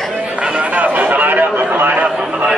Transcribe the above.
Line up, move the line up, move the line up, move the line.